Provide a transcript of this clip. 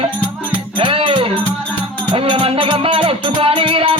అయ్యో మందగమ్మాలెత్తుకొని.